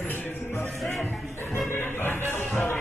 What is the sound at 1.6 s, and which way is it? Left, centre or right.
Music, left.